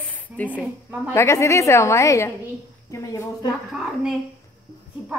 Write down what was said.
Dice. Mamá, ¿Verdad que así dice, mamá, ella? ¿Qué me llevó usted? La carne. Sí,